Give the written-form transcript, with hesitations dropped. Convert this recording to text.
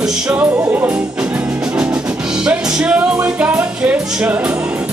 The show. Make sure we got a kitchen.